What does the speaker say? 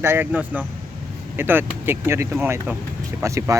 Diagnose, no? Ito, check nyo rito mga ito. Sipa-sipa.